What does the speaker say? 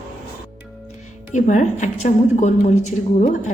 এবার 1 চামচ গোলমরিচের গুঁড়ো।